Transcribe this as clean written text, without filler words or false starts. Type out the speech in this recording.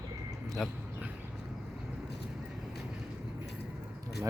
ครับ